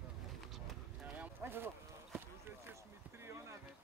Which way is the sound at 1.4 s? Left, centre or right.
Right.